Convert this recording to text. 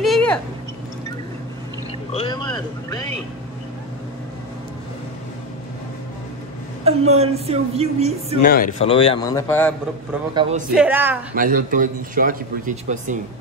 Liga. Oi, Amanda, tudo bem? Mano, você ouviu isso? Não, ele falou oi, Amanda pra provocar você. Será? Mas eu tô em choque porque, tipo assim...